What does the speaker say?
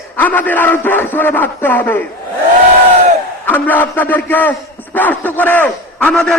আমাদের আরো জোরে সোরে ভাবতে হবে। আমরা আপনাদেরকে স্পষ্ট করে আমাদের।